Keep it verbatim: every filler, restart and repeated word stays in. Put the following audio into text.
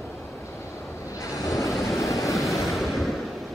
(no speech)